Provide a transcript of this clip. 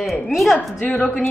2月16